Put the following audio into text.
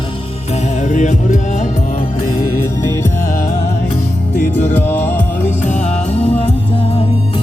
แต่เรื่องรักออกเกรดไม่ได้ ติดรอวิชาหัวใจ